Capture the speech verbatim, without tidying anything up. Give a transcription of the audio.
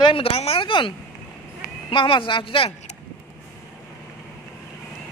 លេងមិនត្រង់មកកូនមកមកស្អាតចា។